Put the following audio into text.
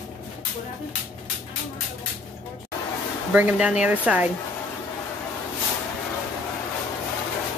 What happened? I don't know how to work the torch. Bring them down the other side.